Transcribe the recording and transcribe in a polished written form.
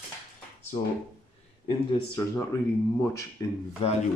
So in this, there's not really much in value.